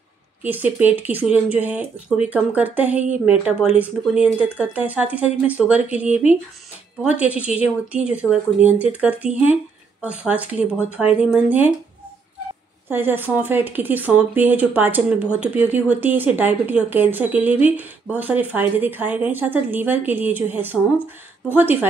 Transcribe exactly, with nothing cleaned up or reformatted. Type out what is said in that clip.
कि इससे पेट की सूजन जो है उसको भी कम करता है, ये मेटाबॉलिज्म को नियंत्रित करता है। साथ ही साथ इसमें शुगर के लिए भी बहुत ही अच्छी चीज़ें होती हैं जो शुगर को नियंत्रित करती हैं और स्वास्थ्य के लिए बहुत फ़ायदेमंद है। साथ ही साथ सौंफ ऐड की थी, सौंफ भी है जो पाचन में बहुत उपयोगी होती है। इसे डायबिटीज और कैंसर के लिए भी बहुत सारे फ़ायदे दिखाए गए हैं। साथ साथ लीवर के लिए जो है सौंफ बहुत ही फ़ायदे।